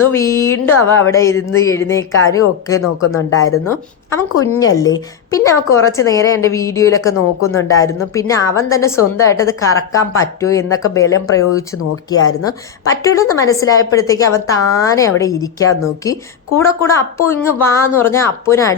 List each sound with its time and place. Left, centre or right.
0.0 s a woman's voice: centre
12.1 s speech: left
12.5 s a woman's voice: centre